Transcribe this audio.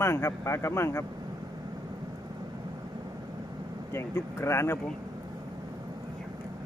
มังครับปลากระมังครับ แก่งจุกกรานครับผม